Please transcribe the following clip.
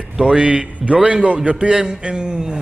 Yo estoy en